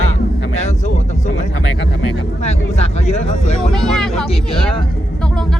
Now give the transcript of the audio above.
ทำไม แต่ต้องสู้ต้องสู้ไหม ทำไมครับทำไมครับ ไม่อุปสรรคเขาเยอะเขาสวย หนูไม่ยากหรอก จีบเยอะ พี่เข็มตกลงกัน